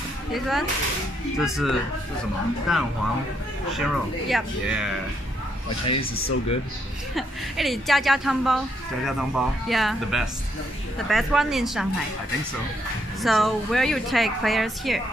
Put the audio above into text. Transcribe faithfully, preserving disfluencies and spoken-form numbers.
This one? 这是这是什么？蛋黄鲜肉。 Yep. Yeah. My Chinese is so good. 这里家家汤包。家家汤包。 Yeah. The best. The best one in Shanghai. I think so. So where you take players here?